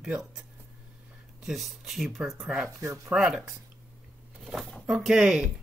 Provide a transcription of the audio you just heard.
Built. Just cheaper, crappier products. Okay.